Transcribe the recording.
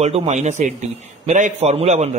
To -8d। मेरा एक formula बन रहा है।